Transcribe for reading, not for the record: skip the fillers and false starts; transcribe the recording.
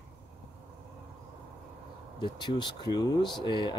The two screws.